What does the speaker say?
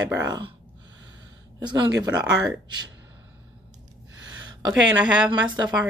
Eyebrow. It's gonna give it an arch. Okay, and I have my stuff already.